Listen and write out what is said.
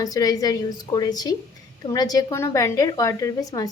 Moisturiser use করেছি। তোমরা যে কোনো ব্র্যান্ডের ওয়াটার বেস।